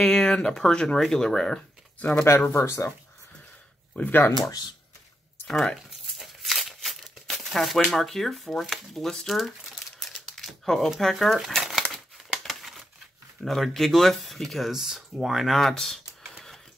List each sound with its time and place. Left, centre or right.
0.0 s speech: centre
2.5 s speech: left
4.0 s speech: left
5.5 s speech: centre
6.2 s speech: centre
9.9 s crumpling: centre
11.0 s speech: centre
11.3 s crumpling: centre
13.4 s speech: centre